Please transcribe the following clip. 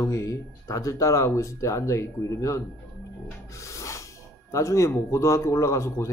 조용히 다들 따라하고 있을 때 앉아있고 이러면 나중에 뭐 고등학교 올라가서 고생.